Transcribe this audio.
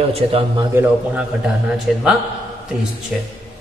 છે. તો આમ માગેલો અપૂર્ણાંક 18ના છેદમાં 30 છે.